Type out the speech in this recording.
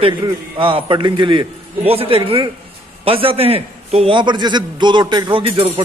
Tractor, हाँ, puddling के लिए तो बहुत से ट्रैक्टर फंस जाते हैं, तो वहां पर जैसे दो दो ट्रैक्टरों की जरूरत।